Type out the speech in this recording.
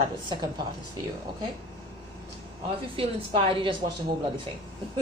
The second part is for you, okay? Or if you feel inspired, you just watch the whole bloody thing.